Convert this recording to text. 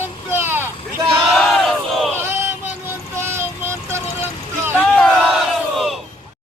महामानवांचा अवमान करणाऱ्यांचा.